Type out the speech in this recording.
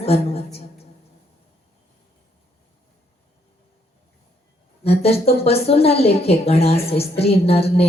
બનવું છે. નતર તો પશુના લેખે ગણાશે. સ્ત્રી નરને.